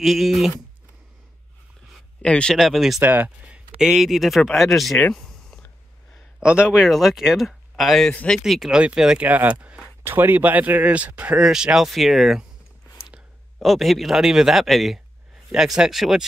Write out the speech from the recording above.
Yeah, we should have at least 80 different binders here. Although we were looking, I think you can only fit like 20 binders per shelf here. Oh, maybe not even that many. Yeah, 'cause actually what